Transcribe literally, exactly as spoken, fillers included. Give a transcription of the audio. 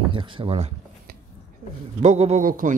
Jak se volá? Bogo, bogo koń.